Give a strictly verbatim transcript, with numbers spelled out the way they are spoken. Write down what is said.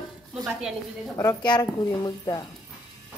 মই বাতি আনিছো। Odokké ar guri mukda.